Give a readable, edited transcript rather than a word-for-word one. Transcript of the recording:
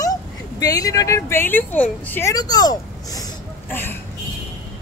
Bailey রোডের Bailey ফুল সেরকম।